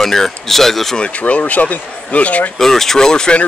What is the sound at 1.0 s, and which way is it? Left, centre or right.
Speech, left.